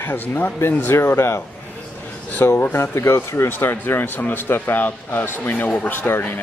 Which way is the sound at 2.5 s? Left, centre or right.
Left.